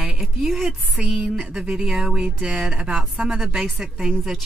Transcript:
If you had seen the video we did about some of the basic things that